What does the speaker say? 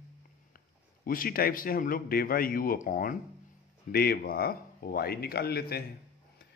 उसी टाइप से हम लोग del u upon del y निकाल लेते हैं।